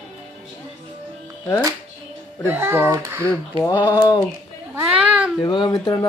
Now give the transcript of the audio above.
हं? अरे बाप रे बाप, हे बघा मित्रांनो.